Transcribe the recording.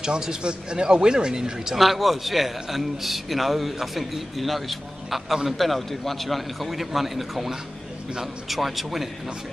Chances for a winner in injury time. No, it was, yeah. And, you know, I think you noticed, other than Benno did once he ran it in the corner, we didn't run it in the corner. You know, we tried to win it, and I think